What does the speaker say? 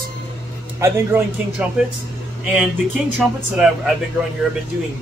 I've been growing king trumpets, and the king trumpets that I've been growing here have been doing